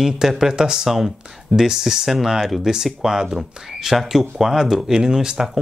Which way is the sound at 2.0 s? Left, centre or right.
Centre.